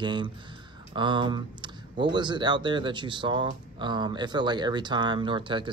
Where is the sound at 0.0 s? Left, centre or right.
Centre.